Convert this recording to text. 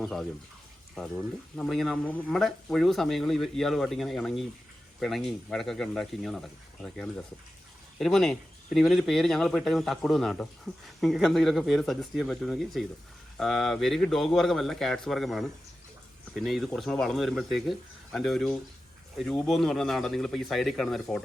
സാധ്യതയുണ്ട്. അപ്പോൾ അതുകൊണ്ട് നമ്മളിങ്ങനെ നമ്മുടെ ഒഴിവ് സമയങ്ങളിൽ ഇയാളുമായിട്ട് ഇങ്ങനെ ഇണങ്ങി പിണങ്ങി വഴക്കൊക്കെ ഉണ്ടാക്കി ഇങ്ങനെ നടക്കും. അതൊക്കെയാണ് രസം. ഒരു മോനെ, പിന്നെ ഇവനൊരു പേര് ഞങ്ങൾ പോയിട്ടേക്കുന്ന തക്കുടു എന്നാട്ടോ. നിങ്ങൾക്ക് എന്തെങ്കിലുമൊക്കെ പേര് സജസ്റ്റ് ചെയ്യാൻ പറ്റുമെങ്കിൽ ചെയ്തു. വെരിക്ക് ഡോഗ് വർഗ്ഗമല്ല, കാറ്റ്സ് വർഗ്ഗമാണ്. പിന്നെ ഇത് കുറച്ചും കൂടെ വളർന്നു വരുമ്പോഴത്തേക്ക് അതിന്റെ ഒരു രൂപം എന്ന് പറഞ്ഞാൽ നിങ്ങളിപ്പോൾ ഈ സൈഡിൽ കാണുന്ന ഒരു ഫോട്ടോ.